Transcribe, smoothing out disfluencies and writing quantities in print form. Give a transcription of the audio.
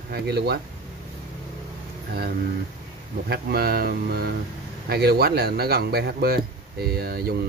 2 kW. 1 H 2 kW là nó gần 3 HP thì dùng.